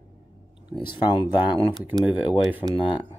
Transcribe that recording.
It's found that. I wonder if we can move it away from that.